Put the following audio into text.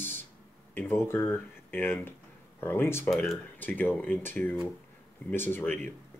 Invoker and our Link Spider to go into Mrs. Radiant.